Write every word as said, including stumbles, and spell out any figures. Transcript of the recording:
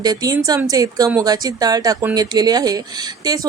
तीन चमचे इतकं मुगाची डाळ टाकून घेतलेली आहे. ते.